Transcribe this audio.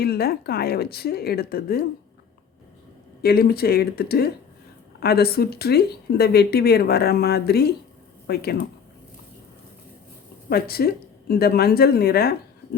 வெயிலில் காய வச்சு எடுத்தது. எலுமிச்சை எடுத்துட்டு அதை சுற்றி இந்த வெட்டிவேர் வர மாதிரி வைக்கணும். வச்சு இந்த மஞ்சள் நிற